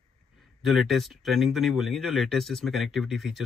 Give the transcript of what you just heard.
जो latest trending तो नहीं बोलेंगे, जो लेटेस्ट इसमें कनेक्टिविटी फीचर्स।